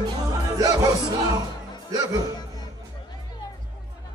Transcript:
Yego. Yego.